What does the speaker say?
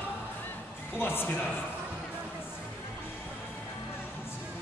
고맙습니다.